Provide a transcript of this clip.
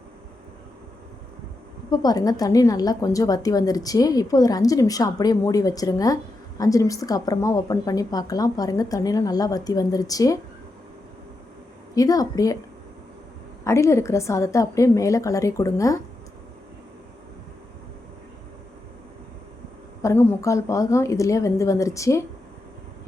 இப்போ பாருங்கள், தண்ணி நல்லா கொஞ்சம் வற்றி வந்துருச்சு. இப்போ ஒரு 5 நிமிஷம் அப்படியே மூடி வச்சுருங்க. 5 நிமிஷத்துக்கு அப்புறமா ஓப்பன் பண்ணி பார்க்கலாம். பாருங்கள், தண்ணியெலாம் நல்லா வற்றி வந்துருச்சு. இது அப்படியே அடியில் இருக்கிற சாதத்தை அப்படியே மேலே கலரி கொடுங்க. பாருங்கள், முக்கால் பாகம் இதுலேயே வெந்து வந்துருச்சு.